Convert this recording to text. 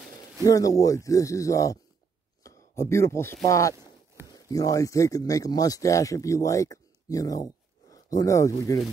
You're in the woods. This is a beautiful spot. You can always take and make a mustache if you like. You know, who knows what you're going to